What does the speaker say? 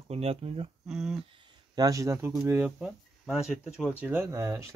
Ko'rinyaptimi? Yashildan to'kib beryapman. Mana shu yerda chuvalchanglar.